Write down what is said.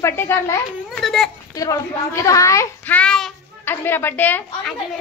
Birthday girl है। इधर तो हाय हाय, आज मेरा बर्थडे है।